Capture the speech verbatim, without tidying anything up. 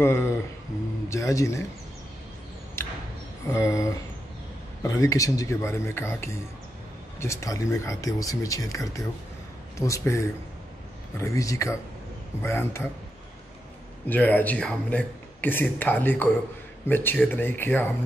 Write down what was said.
जया जी ने रवि किशन जी के बारे में कहा कि जिस थाली में खाते हो उसी में छेद करते हो, तो उस पर रवि जी का बयान था, जया जी हमने किसी थाली को में छेद नहीं किया, हम।